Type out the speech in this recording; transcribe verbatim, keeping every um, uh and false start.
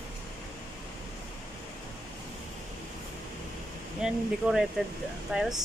Yan, decorated tiles.